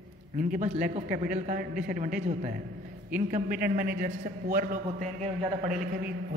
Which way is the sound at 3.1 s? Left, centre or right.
Right.